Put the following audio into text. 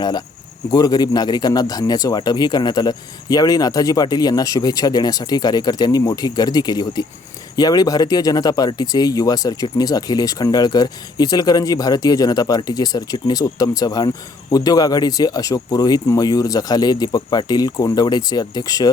मिळाला. गोरगरीब नागरिकांना धान्याचं वाटपही करण्यात आलं. यावेळी नाथाजी पाटील यांना शुभेच्छा देण्यासाठी कार्यकर्त्यांनी मोठी गर्दी केली होती. यावेळी भारतीय जनता पार्टीचे युवा सरचिटणीस अखिलेश खंडाळकर, इचलकरंजी भारतीय जनता पार्टीचे सरचिटणीस उत्तम चव्हाण, उद्योग आघाडीचे अशोक पुरोहित, मयूर जखाले, दीपक पाटील, कोंडवडेचे अध्यक्ष.